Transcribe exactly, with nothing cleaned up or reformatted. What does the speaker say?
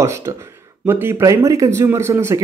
Cost. ಮತ್ತು ಈ primary ಕನ್ಸ್ಯೂಮರ್ಸನ್ನು.